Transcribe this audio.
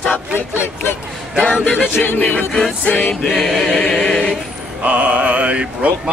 Top, click, click, click, down through the chimney with good Saint Nick. I broke my